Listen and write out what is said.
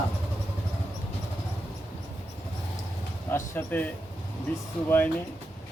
তার সাথে বিচ্ছু বাহিনী।